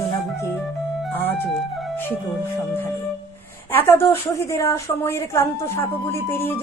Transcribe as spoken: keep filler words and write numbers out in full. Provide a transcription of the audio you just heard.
বুকে আজও শিকড় সন্ধানে। একাদশ শহীদেরা সময়ের ক্লান্ত সাঁকোগুলি পেরিয়ে।